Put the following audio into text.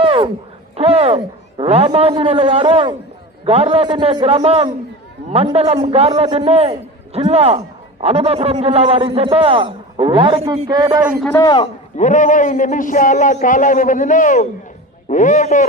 K Ramanjaneyulu గారు, గార్లదిన్నె గ్రామం, మండలం గార్లదిన్నె, జిల్లా అనంతపురం జిల్లా వారి జత. వారికి కేటాయించిన 20 నిమిషాల కాల వ్యవధిలో 7.